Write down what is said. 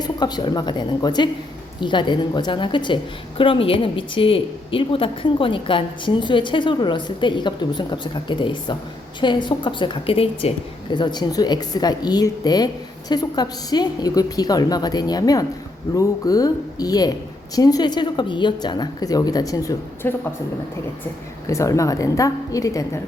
최소값이 얼마가 되는 거지? 2가 되는 거잖아. 그치? 그러면 얘는 밑이 1보다 큰 거니까 진수의 최소를 넣었을 때 이 값도 무슨 값을 갖게 돼 있어? 최소값을 갖게 돼 있지. 그래서 진수 x가 2일 때 최소값이 이거 b가 얼마가 되냐면 로그 2에 진수의 최소값이 2였잖아. 그래서 여기다 진수 최소값을 넣으면 되겠지. 그래서 얼마가 된다? 1이 된다.